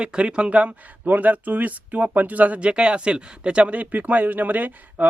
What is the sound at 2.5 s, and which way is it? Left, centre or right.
Speech, right.